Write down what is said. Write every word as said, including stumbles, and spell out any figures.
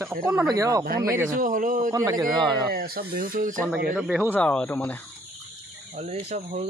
অকণমান বাকী আৰু অকণমান বাকী আছে। দিছোঁ হ'লেও অকণ বাকী আছে, ৰ, ৰ। চব বেহুচ হৈ গৈছে। অকণমান বাকী, এইটো বেহুচ আৰু এইটো মানে। অলৰেডি চব হৈ।